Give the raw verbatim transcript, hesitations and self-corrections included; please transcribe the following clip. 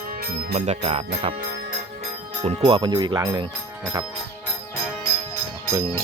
อืมบรรยากาศนะครับ ขุนขั้วเพิ่นอยู่อีกหลังหนึ่งนะครับ เพิ่ง